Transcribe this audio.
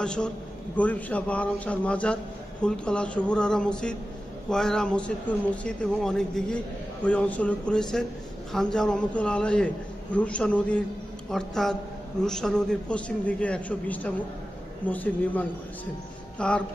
যশোর গরিব শাহ বাহরাম শাহর মাজার, ফুলতলা সুবুরারা মসজিদ, কয়রা মসজিদপুর মসজিদ এবং অনেক দিকে ওই অঞ্চলে করেছেন। খানজাহান রহমতুল্লাহ আলাইহি রূপসা নদীর অর্থাৎ রূপসা নদীর পশ্চিম দিকে 120টা মসজিদ নির্মাণ করেছেন। তার।